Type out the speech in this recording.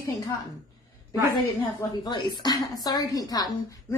Pink cotton because I didn't have fluffy fleece. Sorry, pink cotton.